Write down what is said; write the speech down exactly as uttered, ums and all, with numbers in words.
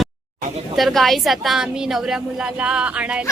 तर गाईस, आता आम्ही नवऱ्या मुलाला आणायला.